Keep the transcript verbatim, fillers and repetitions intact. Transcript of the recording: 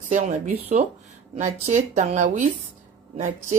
Na biso natie tangawisi, natie.